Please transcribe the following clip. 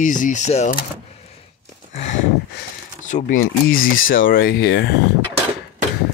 Easy sell. This will be an easy sell right here.